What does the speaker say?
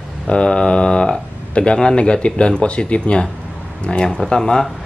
tegangan negatif dan positifnya. Nah, yang pertama